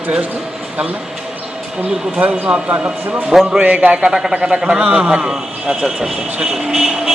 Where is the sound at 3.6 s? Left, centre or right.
Right.